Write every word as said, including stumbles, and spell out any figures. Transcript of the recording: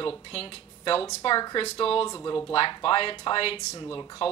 Little pink feldspar crystals, a little black biotite, some little color.